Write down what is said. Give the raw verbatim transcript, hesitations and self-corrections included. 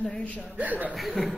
Nation. Right.